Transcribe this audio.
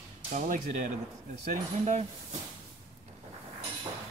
So we'll exit out of the settings window.